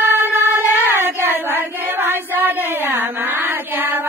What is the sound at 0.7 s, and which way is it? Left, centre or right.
Child singing, right.